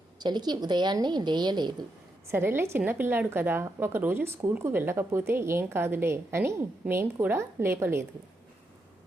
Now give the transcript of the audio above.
చలికి ఉదయాన్నే లేయలేదు. సరేలే చిన్నపిల్లాడు కదా, ఒకరోజు స్కూల్కు వెళ్ళకపోతే ఏం కాదులే అని మేం కూడా లేపలేదు.